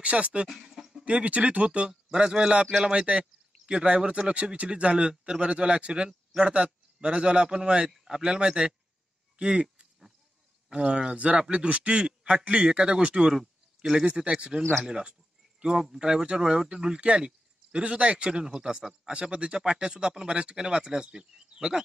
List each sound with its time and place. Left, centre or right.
0.0 s speech: right
0.5 s a sound: centre
1.0 s speech: right
1.9 s speech: centre
13.4 s a sound: centre
14.2 s speech: right
18.4 s speech: centre